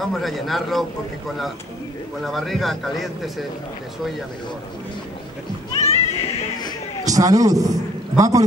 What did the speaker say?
Vamos a llenarlo porque con la barriga caliente se desolla mejor. Salud. Va por